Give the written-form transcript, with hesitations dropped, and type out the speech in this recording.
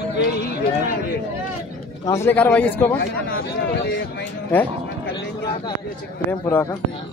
कहाँ से लेकर भाई इसको है? प्रेमपुरा का।